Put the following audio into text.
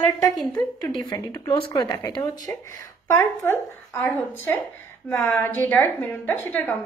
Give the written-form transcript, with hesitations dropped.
কালারটা কিন্তু একটু ডিফারেন্ট, একটু ক্লোজ করে দেখা। এটা হচ্ছে পার্পল আর হচ্ছে যে ডার্ক মেরুনটা সেটার।